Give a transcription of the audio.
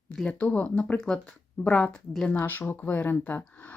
Для того, наприклад, брат для нашого кверента.